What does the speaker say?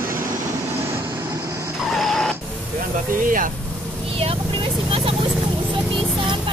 Dengan Mbak Vivi ya? Iya, kepriwe sih Mas, aku wis nunggu suwe pisan.